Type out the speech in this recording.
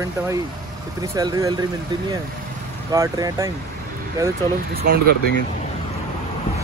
भाई इतनी सैलरी वैलरी मिलती नहीं है, काट रहे हैं टाइम, कहते चलो डिस्काउंट कर देंगे।